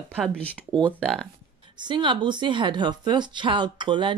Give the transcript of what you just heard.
Published author. Singabusi had her first child, Xolani.